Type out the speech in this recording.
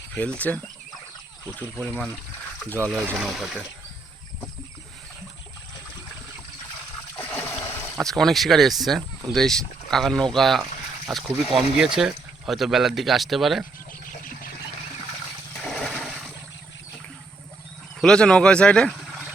ফেলছে, প্রচুর পরিমাণ জল হয়েছে নৌকাতে। আজকে অনেক শিকারি এসছে, কিন্তু এই কাকার নৌকা আজ খুবই কম গিয়েছে, হয়তো বেলার দিকে আসতে পারে। ফুলেছে নৌকা ওই সাইডে।